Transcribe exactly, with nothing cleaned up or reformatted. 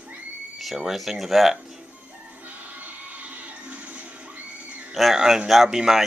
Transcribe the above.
So what do you think of that? And, and that'll be my